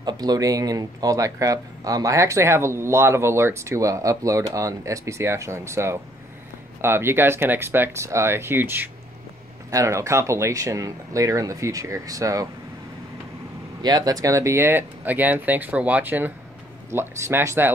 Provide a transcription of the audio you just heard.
Uploading and all that crap. I actually have a lot of alerts to upload on SPC Ashland, so you guys can expect a huge, I don't know, compilation later in the future. So, yeah, that's gonna be it. Again, thanks for watching. Smash that